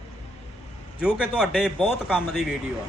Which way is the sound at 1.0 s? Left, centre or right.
Centre.